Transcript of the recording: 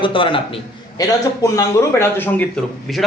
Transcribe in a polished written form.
করতে পারেন আপনি। এটা হচ্ছে পূর্ণাঙ্গ রূপ, এটা হচ্ছে সংক্ষিপ্ত রূপ। বিষয়টা।